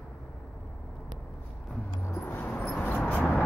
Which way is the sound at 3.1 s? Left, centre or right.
Left.